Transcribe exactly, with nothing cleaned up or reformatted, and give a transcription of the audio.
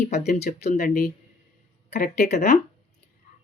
ఈ పద్యం చెప్తుందండి. కరెక్టే కదా?